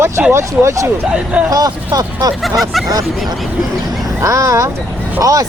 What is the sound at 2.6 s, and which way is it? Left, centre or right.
Speech, centre.